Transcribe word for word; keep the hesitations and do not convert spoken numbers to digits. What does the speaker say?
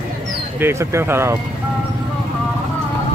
देख सकते हैं सारा आप।